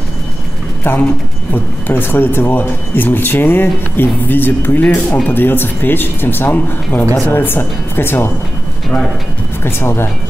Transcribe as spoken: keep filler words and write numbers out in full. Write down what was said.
Там вот происходит его измельчение, и в виде пыли он подается в печь, тем самым вырабатывается в котел. Right. В котел, да.